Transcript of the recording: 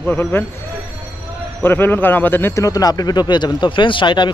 করে ফেলবেন, কারণ আমাদের নিত্য নতুন আপডেট ভিডিও পেয়ে যাবেন। তো ফ্রেন্ডস, শাড়িটা আমি